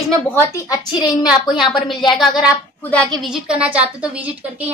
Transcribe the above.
इसमें बहुत ही अच्छी रेंज में आपको यहाँ पर मिल जाएगा। अगर आप खुद आके विजिट करना चाहते हो तो विजिट करके।